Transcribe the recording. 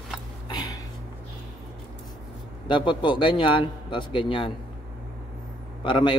Dapat po ganyan, tapos ganyan. Para may